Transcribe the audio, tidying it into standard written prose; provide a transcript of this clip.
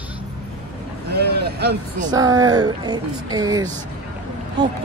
So it is half.